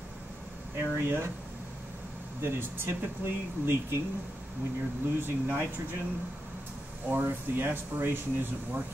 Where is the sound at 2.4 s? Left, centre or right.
Right.